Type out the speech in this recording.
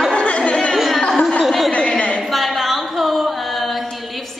Very nice. My uncle, he lives.